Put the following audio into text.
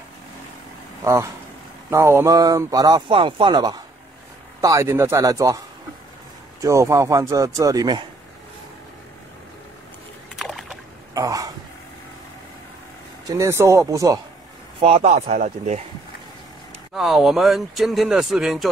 啊，那我们把它放了吧，大一点的再来抓，就放这里面。啊，今天收获不错，发大财了今天。那我们今天的视频就。